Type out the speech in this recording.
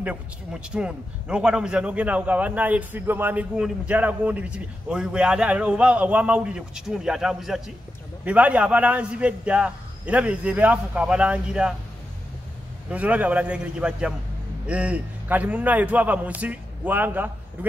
Mu kitundu n'okwata omuzira n'ogenda nga bannaye tufiddwe mwami gundi, mukyala gundi, biki oyo oba owamawulire ku kitundu yatambuza ki? Be baali abalanzi b'edda, era beze baafuuka abalangira. Ndowooza olabye abalangira engeri gye bajjamu. Kati munnaye twava mu nsi ggwanga.